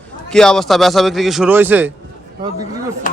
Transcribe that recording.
কি অবস্থা, বেচা বিক্রি কি শুরু হয়েছে? বিক্রি করছি।